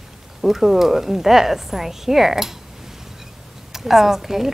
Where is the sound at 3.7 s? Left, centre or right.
Centre.